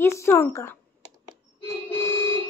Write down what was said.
इस सॉन्ग का।